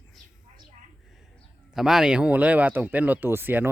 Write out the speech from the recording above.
ถ้ามานี่ฮู้เลยว่าต้องเป็นรถตู้เสี่ยน